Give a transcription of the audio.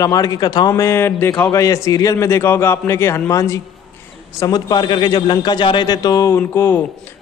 रामायण की कथाओं में देखा होगा या सीरियल में देखा होगा आपने कि हनुमान जी समुद्र पार करके जब लंका जा रहे थे तो उनको।